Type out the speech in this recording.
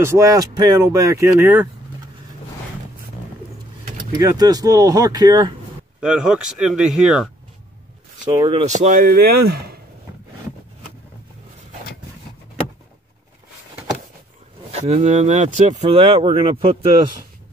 This last panel back in here. You got this little hook here that hooks into here. So we're going to slide it in. And then that's it for that. We're going to put this